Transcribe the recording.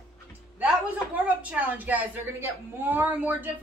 That was a warm-up challenge, guys. They're going to get more and more difficult.